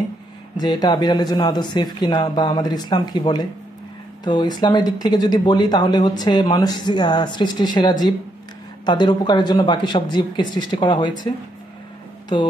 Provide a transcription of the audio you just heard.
যে এটা বিড়ালের জন্য আদৌ সেফ কিনা বা আমাদের ইসলাম কি বলে। তো ইসলামের দিক থেকে যদি বলি তাহলে হচ্ছে মানুষ সৃষ্টির সেরা জীব, তাদের উপকারের জন্য বাকি সব জীবকে সৃষ্টি করা হয়েছে। তো।